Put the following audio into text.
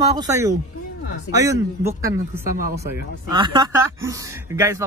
Ako sa'yo. Ayun, book ka na. Kasama ako sa'yo. Guys,